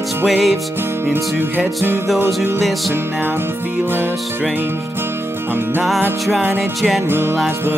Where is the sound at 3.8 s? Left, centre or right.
Right.